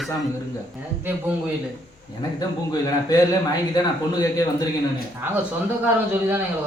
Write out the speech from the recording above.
பேசாம இருங்க. எனக்கு பூங்கோயில். எனக்கு தான் பூங்கோயில். நான் பேர்ல மயங்கி தான் நான் பொண்ணு கேட்கே வந்திருக்கேன் நான். நாங்கள் சொந்தக்காரங்க சொல்லி தானே எங்களை.